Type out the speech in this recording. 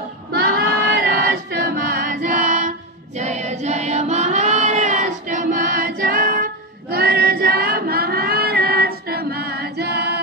महाराष्ट्र माझा, जय जय महाराष्ट्र माझा, गर्जा महाराष्ट्र माझा.